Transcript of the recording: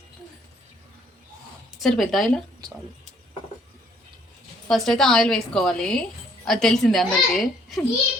సరిపోద్ది ఆయిల్? చాలు. ఫస్ట్ అయితే ఆయిల్ వేసుకోవాలి, అది తెలిసిందే అందరికీ.